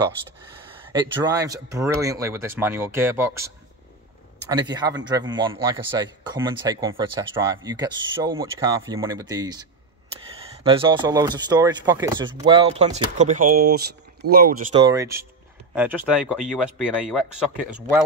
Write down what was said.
Cost. It drives brilliantly with this manual gearbox. And if you haven't driven one, like I say, come and take one for a test drive. You get so much car for your money with these. There's also loads of storage pockets as well, plenty of cubby holes, loads of storage. Just there you've got a USB and AUX socket as well.